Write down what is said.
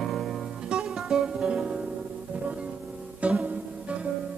(no speech)